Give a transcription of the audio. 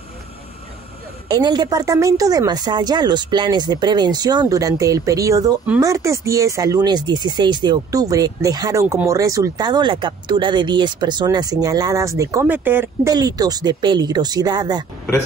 En el departamento de Masaya, los planes de prevención durante el periodo martes 10 al lunes 16 de octubre dejaron como resultado la captura de 10 personas señaladas de cometer delitos de peligrosidad.